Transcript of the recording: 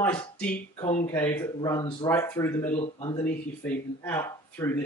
Nice deep concave that runs right through the middle, underneath your feet and out through this.